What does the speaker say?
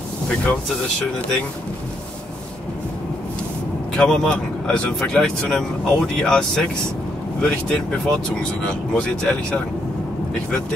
Bekommt ihr das schöne Ding. Kann man machen. Also im Vergleich zu einem Audi A6 würde ich den bevorzugen sogar, muss ich jetzt ehrlich sagen. Ich würde